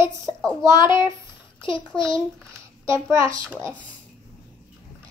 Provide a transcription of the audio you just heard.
It's water to clean the brush with.